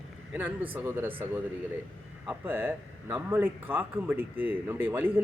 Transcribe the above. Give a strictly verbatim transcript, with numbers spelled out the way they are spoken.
என் அன்பு சகோதர சகோதரிகளே, அப்ப நம்மளை காக்கும்படிக்கு நம்முடைய வழிகள்.